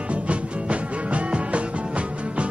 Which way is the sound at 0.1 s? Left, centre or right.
Right.